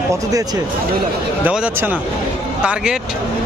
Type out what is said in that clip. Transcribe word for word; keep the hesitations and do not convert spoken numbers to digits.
কত দিয়েছে? দেওয়া যাচ্ছে না। টার্গেট?